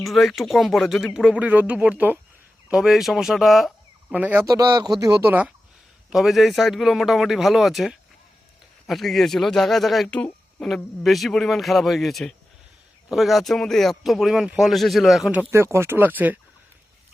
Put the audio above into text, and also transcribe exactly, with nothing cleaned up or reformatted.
রোদ্দুরটা একটু কম পড়ে, যদি পুরোপুরি রোদ্দুর পড়তো তবে এই সমস্যাটা মানে এতটা ক্ষতি হতো না। তবে যে এই সাইডগুলো মোটামুটি ভালো আছে, আটকে গিয়েছিল, জায়গায় জায়গায় একটু মানে বেশি পরিমাণ খারাপ হয়ে গিয়েছে। তবে গাছের মধ্যে এত পরিমাণ ফল এসেছিলো, এখন সবথেকে কষ্ট লাগছে।